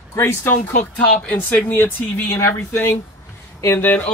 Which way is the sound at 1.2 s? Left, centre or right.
Left.